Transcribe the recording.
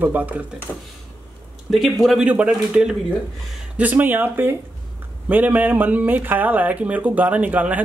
पर बात करते हैं। देखिए पूरा वीडियो बड़ा डिटेल्ड वीडियो है, जिसमें यहाँ पे मेरे मन में ख्याल आया कि मेरे को गाना निकालना है।